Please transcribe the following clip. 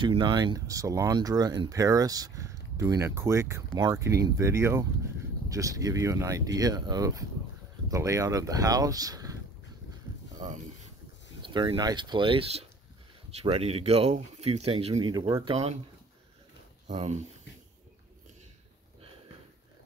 29 Solandra in Paris, doing a quick marketing video just to give you an idea of the layout of the house. It's a very nice place. It's ready to go. A few things we need to work on.